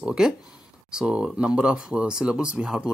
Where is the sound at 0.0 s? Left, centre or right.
Centre.